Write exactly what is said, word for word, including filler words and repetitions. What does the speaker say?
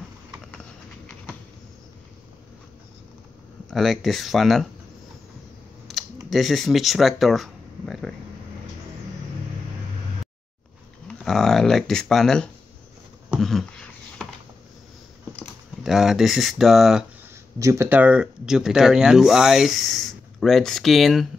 I like this funnel. This is Mitch Rector, by the way. Uh, I like this panel. Mm-hmm. Uh, this is the Jupiter Jupiterians. Blue eyes, red skin.